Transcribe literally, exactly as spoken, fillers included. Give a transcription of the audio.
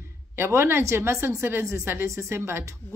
Yabona nje mase ngisebenzisa lesi sembatho.